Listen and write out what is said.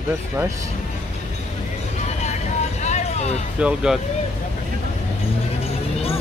That's nice. We still got.